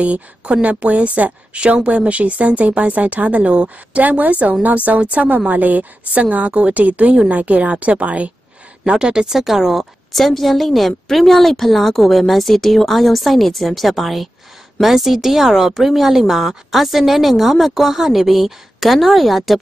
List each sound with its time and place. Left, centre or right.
0.0 s a woman's voice: right
8.8 s a woman's voice: right
9.4 s a woman's voice: centre
10.1 s a woman's voice: centre